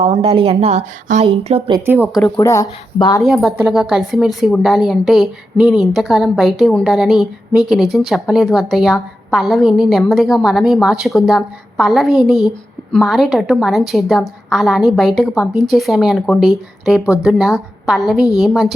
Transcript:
బాగుండాలి అన్నా, ఆ ఇంట్లో ప్రతి ఒక్కరూ కూడా భార్యాభర్తలుగా కలిసిమెలిసి ఉండాలి అంటే నేను ఇంతకాలం బయటే ఉండాలని మీకు నిజం చెప్పలేదు అత్తయ్య. పల్లవిని నెమ్మదిగా మనమే మార్చుకుందాం, పల్లవిని మారేటట్టు మనం చేద్దాం. అలా అని బయటకు పంపించేసామే అనుకోండి, రేపొద్దున్న పల్లవి ఏ మంచి